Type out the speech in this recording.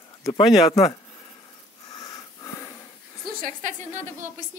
Да понятно. Слушай, а, кстати, надо было поснимать.